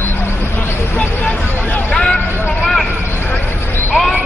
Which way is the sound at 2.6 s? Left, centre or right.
Centre.